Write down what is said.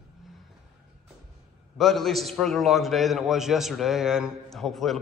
But at least it's further along today than it was yesterday, and hopefully it'll